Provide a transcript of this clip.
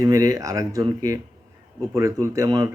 মেরে আরেকজনকে উপরে তুলতে আমার।